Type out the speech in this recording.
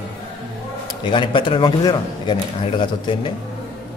ඒක අනිත් පැත්තට මං කියපු තේරෙනවද? ඒ කියන්නේ හරියට ගත්තොත් වෙන්නේ.